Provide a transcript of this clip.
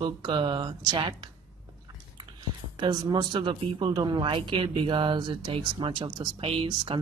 Chat, because most of the people don't like it because it takes much of the space.